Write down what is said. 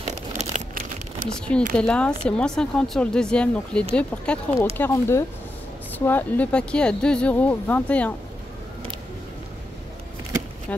Biscuit Nutella, c'est moins 50 sur le deuxième, donc les deux pour 4,42 €, soit le paquet à 2,21 €.